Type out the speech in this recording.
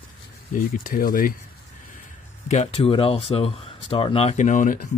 Yeah, you could tell they got to it also. Start knocking on it.